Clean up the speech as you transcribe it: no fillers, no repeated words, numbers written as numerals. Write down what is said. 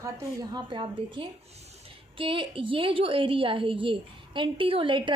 दिखाती हूँ। यहाँ पे आप देखें कि ये जो एरिया है ये एंटीरोलेटरल।